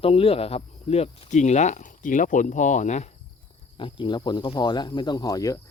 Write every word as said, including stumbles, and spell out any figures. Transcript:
ต้องเลือกอะครับ เลือกกิ่งละกิ่งละผลพอนะ กิ่งละผลก็พอแล้วไม่ต้องห่อเยอะ